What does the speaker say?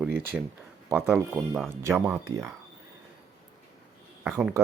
করিয়েছেন পাতালকন্যা জামাতিয়া। এখনকার।